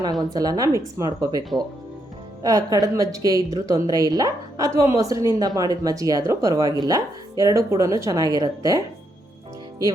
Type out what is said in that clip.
ಒಂದು ಸಲನ ಮಿಕ್ಸ್ ಮಾಡ್ಕೋಬೇಕು. ಕಡದ ಮಜ್ಜಿಗೆ ಇದ್ದರೂ ತೊಂದರೆ ಇಲ್ಲ, ಅಥವಾ ಮೊಸರಿನಿಂದ ಮಾಡಿದ ಮಜ್ಜಿಗೆ ಆದರೂ ಪರವಾಗಿಲ್ಲ, ಎರಡೂ ಕೂಡ ಚೆನ್ನಾಗಿರುತ್ತೆ.